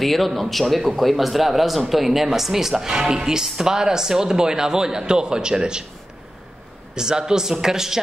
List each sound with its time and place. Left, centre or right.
0.0 s a man's voice: centre
7.0 s speech: centre